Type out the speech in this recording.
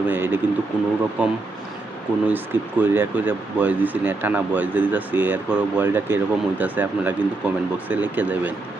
এটা কিন্তু কোনো রকম কোনো স্কিপ কইরা কইরা ভয়েস দিছি না, টানা ভয়েস দিয়ে দিতেছি। এরপরও ভয়েসটা কীরকম হইতাছে আপনারা কিন্তু কমেন্ট বক্সে লিখে দেবেন।